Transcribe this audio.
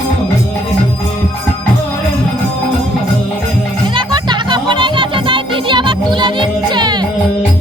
দেখো টাকা পড়ে গেছে, তাই দিদি আবার তুলে দিচ্ছে।